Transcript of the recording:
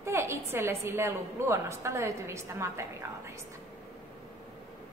Tee itsellesi lelu luonnosta löytyvistä materiaaleista.